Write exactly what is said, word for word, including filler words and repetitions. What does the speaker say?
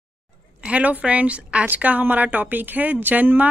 Hello friends, आज का हमारा टॉपिक है जन्मा।